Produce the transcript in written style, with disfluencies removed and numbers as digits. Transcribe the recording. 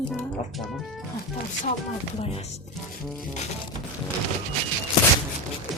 Al canım. Ha, tamam, sağ ol, kolay gelsin.